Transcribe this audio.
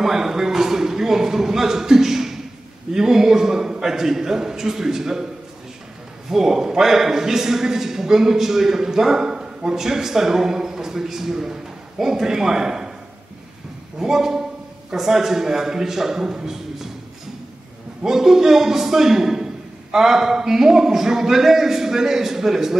Нормально в боевой стойке, и он вдруг начал тыч, его можно одеть, да? Чувствуете, да? Вот, поэтому, если вы хотите пугануть человека туда, вот человек встань ровно по стойке смирно, он прямая. Вот касательная от плеча к рук рисуется. Вот тут я его достаю, а от ног уже удаляюсь, удаляюсь, удаляюсь.